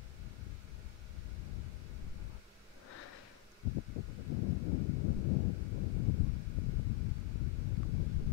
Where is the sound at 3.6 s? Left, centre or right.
Left.